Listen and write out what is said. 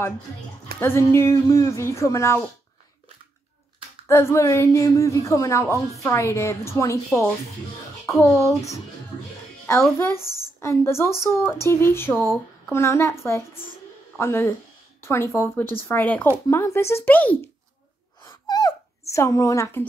There's a new movie coming out. There's literally a new movie coming out on Friday, the 24th, called Elvis. And there's also a TV show coming out on Netflix on the 24th, which is Friday, called Man vs. Bee. So I'm Rowan Atkinson.